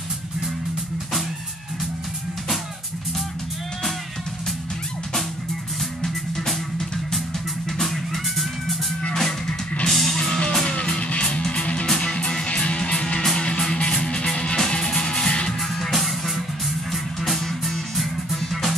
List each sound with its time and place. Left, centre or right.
6.0 s music: centre
7.7 s music: centre
9.8 s music: centre
10.1 s music: centre
15.7 s music: centre